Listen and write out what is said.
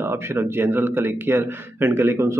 Option of general, click here and click on.